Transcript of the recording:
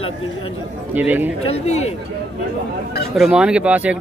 ये देखें, रोमान के पास एक।